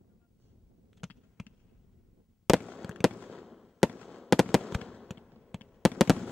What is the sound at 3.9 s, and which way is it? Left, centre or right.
Fireworks, left.